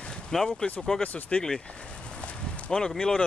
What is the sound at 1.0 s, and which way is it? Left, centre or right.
Speech, left.